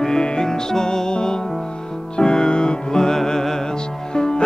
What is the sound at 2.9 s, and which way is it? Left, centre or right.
Music, centre.